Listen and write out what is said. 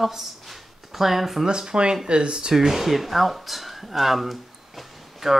House. The plan from this point is to head out, go